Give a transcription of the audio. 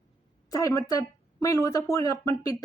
ใจมันจะไม่รู้จะพูดครับมันปิติ